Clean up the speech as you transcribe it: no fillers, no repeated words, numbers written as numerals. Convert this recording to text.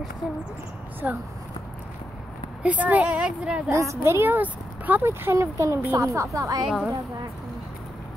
So this video is probably kind of gonna be Stop, stop, stop. I long. exited.